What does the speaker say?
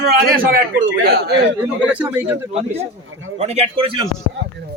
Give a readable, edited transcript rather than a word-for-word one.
আগে সব অ্যাড করে দেবো। অনেক অ্যাড করেছিলাম তো।